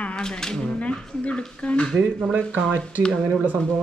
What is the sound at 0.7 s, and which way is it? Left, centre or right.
Speech, left.